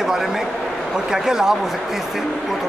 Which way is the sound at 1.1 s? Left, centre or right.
Centre.